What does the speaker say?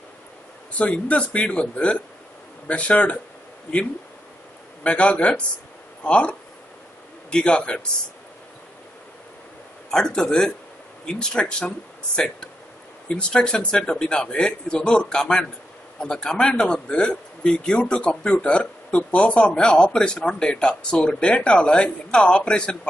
So இந்த speed வந்து measured in megahertz or gigahertz. அடுத்தது instruction set. Instruction set அப்படின்னாவே இது வந்து ஒரு கமாண்ட். அந்த கமாண்டை வந்து we give to computer to perform a operation on data. So ஒரு டேட்டால என்ன ஆப்ரேஷன்.